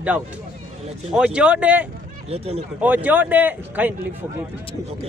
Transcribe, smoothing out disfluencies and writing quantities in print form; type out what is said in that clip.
Doubt. Ojode, Ojode, kindly forgive me. Okay.